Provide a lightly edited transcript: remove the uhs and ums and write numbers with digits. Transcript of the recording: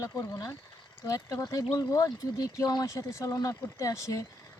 করবো না। তো একটা কথাই বলবো, যদি কেউ আমার সাথে ছলনা করতে আসে।